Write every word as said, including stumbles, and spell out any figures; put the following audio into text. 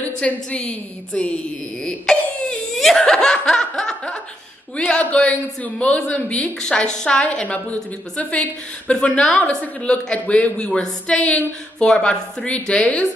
We are going to Mozambique, Xai-Xai and Maputo to be specific. But for now, let's take a look at where we were staying for about three days.